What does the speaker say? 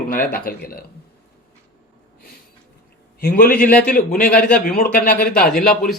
रुग्णालयात दाखल केलं. हिंगोली जिल्ह्यातील गुन्हेगारीचा बिमोड करण्याकरिता जिल्हा पोलीस.